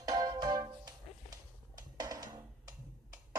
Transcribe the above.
(no speech)